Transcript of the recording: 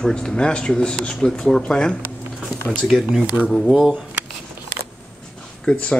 Towards the master, this is a split floor plan. Once again, new Berber wool. Good size.